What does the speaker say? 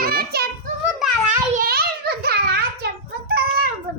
చెప్పు ముద్దాలా, ఏం ముద్దాలా, చెప్పు.